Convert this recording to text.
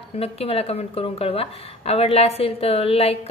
नक्की मला कमेंट करून कळवा. आवडला असेल तर लाईक.